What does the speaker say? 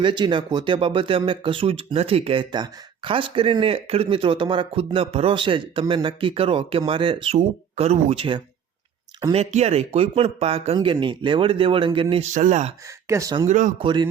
વેચી નાખવો તે બાબતે અમે કશું જ નથી કહેતા. ખાસ કરીને ખેડૂત મિત્રો, તમારા ખુદના ભરોસે જ તમે નક્કી કરો કે મારે શું કરવું છે. અમે ક્યારેય કોઈપણ પાક અંગેની લેવડ દેવડ અંગેની સલાહ કે સંગ્રહખોરીની.